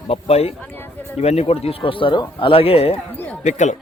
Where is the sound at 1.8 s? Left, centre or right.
Left.